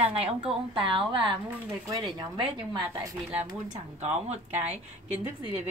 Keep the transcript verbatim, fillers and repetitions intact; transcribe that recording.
Là ngày ông Công ông Táo và Moon về quê để nhóm bếp, nhưng mà tại vì là Moon chẳng có một cái kiến thức gì về.